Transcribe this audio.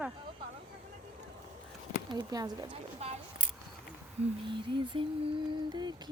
এই পেঁয়াজ গাছগুলো। মেরি জিন্দগি।